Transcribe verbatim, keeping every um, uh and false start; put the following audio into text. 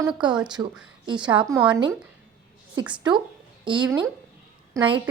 కొనుక్కోవచ్చు. ఈ shop morning six to evening night.